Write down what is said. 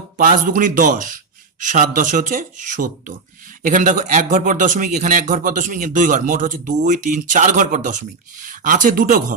5 দুগুণি 10, 7 দশে হচ্ছে 70। এখানে দেখো এক ঘর পর দশমিক, এখানে এক ঘর পর দশমিক, দুই ঘর, মোট হচ্ছে 2 3 4 ঘর পর দশমিক আছে দুটো ঘর।